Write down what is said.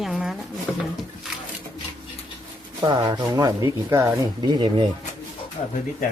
อย่างมาละ มันเป๋นหยัง ป้าทองน้อย ดีกิ๋นก้านี่ ดีเต็มเลย เออ เพิ่นดีแต่